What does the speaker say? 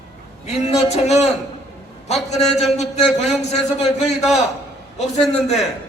민노총은 박근혜 정부 때 고용세습을 거의 다 없앴는데.